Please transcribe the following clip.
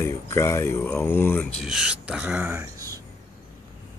Caio, aonde estás?